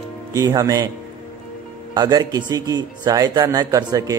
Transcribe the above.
कि हमें अगर किसी की सहायता न कर सके।